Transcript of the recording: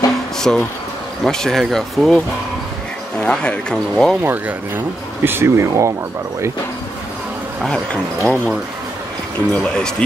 So my shit had got full, and I had to come to Walmart, goddamn. You see we in Walmart, by the way. I had to come to Walmart, give me a little SD.